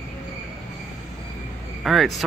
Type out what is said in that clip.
Alright, so